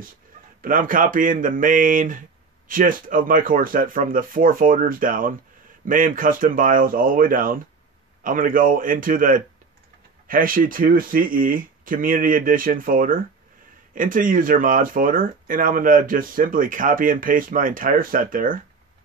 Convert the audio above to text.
But I'm copying the main gist of my core set from the 4 folders down, MAME custom BIOS all the way down. I'm going to go into the Hakchi 2 CE Community Edition folder, into user mods folder, and I'm going to just simply copy and paste my entire set there.